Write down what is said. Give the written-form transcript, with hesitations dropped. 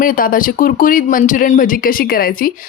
मिळतात अशी कुरकुरीत मंचुरियन भजी कशी करायची.